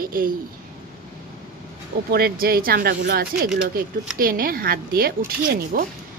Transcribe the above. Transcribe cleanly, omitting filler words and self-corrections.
এই ওপরের যে চামড়াগুলো আছে এগুলোকে একটু টেনে হাত দিয়ে উঠিয়ে নিব।